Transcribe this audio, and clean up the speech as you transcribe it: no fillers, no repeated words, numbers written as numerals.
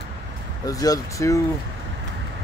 There's the other two.